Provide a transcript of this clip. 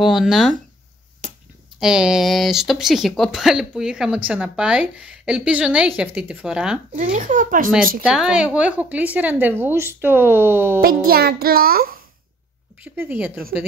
Αγώνα, στο ψυχικό πάλι που είχαμε ξαναπάει. Ελπίζω να έχει αυτή τη φορά. Δεν είχαμε πάει στο ψυχικό. Μετά Εγώ έχω κλείσει ραντεβού στο Παιδιάτρο. Ποιο παιδιάτρο, παιδί;